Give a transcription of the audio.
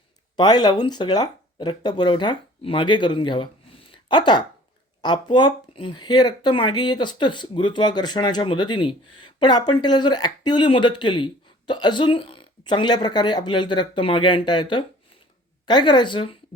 पाय लावून सगळा रक्तपुरवठा मागे करून घ्यावा. आता आपोआप हे रक्त मागे येत असतंच गुरुत्वाकर्षणाच्या मदतीने, पण आपण त्याला जर ॲक्टिवली मदत केली तर अजून चांगल्या प्रकारे आपल्याला ते रक्त मागे आणता येतं. काय करायचं?